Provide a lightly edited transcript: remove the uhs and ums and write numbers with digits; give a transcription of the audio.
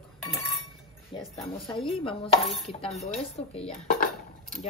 Bueno, ya estamos ahí. Vamos a ir quitando esto que ya.